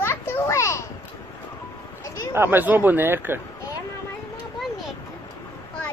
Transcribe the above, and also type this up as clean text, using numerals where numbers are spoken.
Ah, mais uma boneca. É, mais uma boneca.